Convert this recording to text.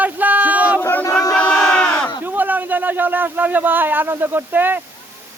আসলাম, শুভ লংজনা, চলে আসলাম সবাই আনন্দ করতে।